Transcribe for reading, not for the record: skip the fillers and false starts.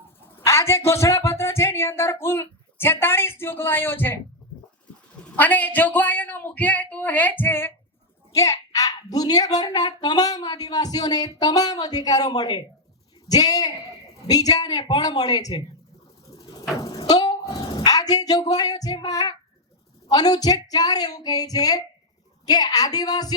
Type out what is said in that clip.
આ જે ઘોષણાપત્ર છે એની અંદર કુલ 46 જોગવાઈઓ છે અને એ જોગવાઈઓનો મુખ્ય હેતુ એ છે કે આ દુનિયાભરના તમામ આદિવાસીઓને તમામ અધિકારો મળે જે બીજાને પણ મળે છે. તો આ જે જોગવાઈઓ છે એમાં અનુચ્છેદ 4 એવું કહે છે કે આદિવાસીઓ.